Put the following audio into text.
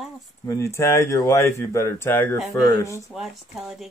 When you tag your wife, you better tag her first. Haven't you watched Talladega?